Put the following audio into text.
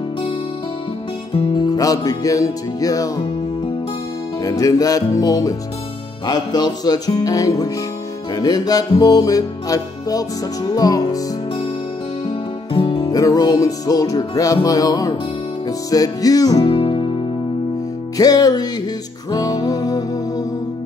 The crowd began to yell, and in that moment I felt such anguish, and in that moment I felt such loss. Then a Roman soldier grabbed my arm and said, "You carry his cross."